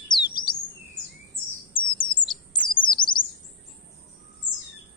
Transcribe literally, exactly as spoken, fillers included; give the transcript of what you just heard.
(no speech)